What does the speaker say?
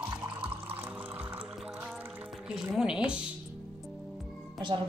كيجي منعش. جربوا.